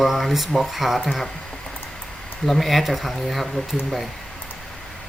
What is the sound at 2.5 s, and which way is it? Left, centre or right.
Speech, centre.